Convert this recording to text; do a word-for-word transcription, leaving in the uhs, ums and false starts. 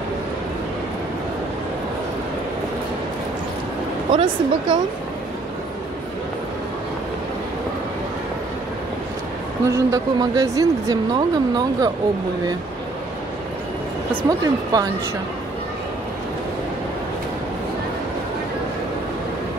Orası bakalım. Нужен такой магазин, где много-много обуви. Посмотрим в Панчо.